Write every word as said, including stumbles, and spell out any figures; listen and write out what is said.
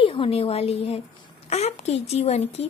होने वाली है। आपके जीवन की।